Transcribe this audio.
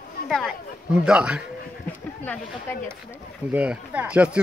Да. Да. Надо только одеться, да? Да. Да. Сейчас.